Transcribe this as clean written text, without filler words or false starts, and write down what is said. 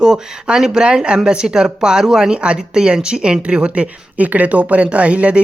आणि brand ambassador Paru आणि आदित्य यांची एंट्री होते. इकडे तोपर्यंत अहिल्यादेवी.